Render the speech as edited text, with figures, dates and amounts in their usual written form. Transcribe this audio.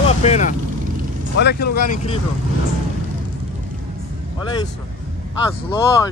A pena. Olha que lugar incrível. Olha isso. As lojas.